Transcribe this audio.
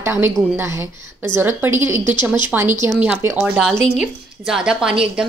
आटा हमें गूंदना है। बस ज़रूरत पड़ेगी तो 1-2 चम्मच पानी की हम यहाँ पे और डाल देंगे। ज़्यादा पानी एकदम।